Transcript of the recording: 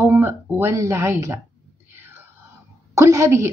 والعيلة. كل هذه.